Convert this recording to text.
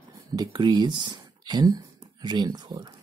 Decrease in rainfall.